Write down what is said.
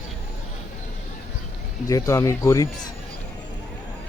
যেহেতু আমি গরিব।